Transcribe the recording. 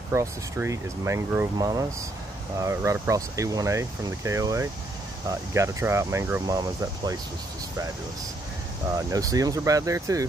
Across the street is Mangrove Mama's, right across A1A from the KOA. You got to try out Mangrove Mama's. That place was just fabulous. No-see-ums are bad there too.